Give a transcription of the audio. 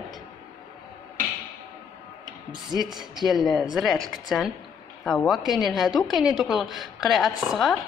بالزيت ديال زريعه الكتان. ها هو كاينين هادو، كاينين دوك القريعات الصغار.